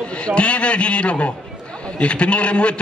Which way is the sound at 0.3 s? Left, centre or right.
Left.